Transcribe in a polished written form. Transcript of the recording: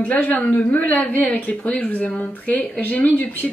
Donc là je viens de me laver avec les produits que je vous ai montrés. J'ai mis du pchit.